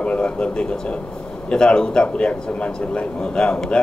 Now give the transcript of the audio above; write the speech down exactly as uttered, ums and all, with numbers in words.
गरिदिएको छ, यताबाट उता पुर्याएको छ मान्छेहरूलाई। हुँदा हुँदा।